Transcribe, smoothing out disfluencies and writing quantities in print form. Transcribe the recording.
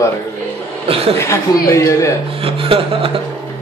يحكموا الميالات.